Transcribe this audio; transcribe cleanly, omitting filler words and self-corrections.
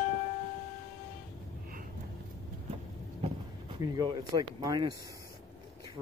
Here you go. It's like -3.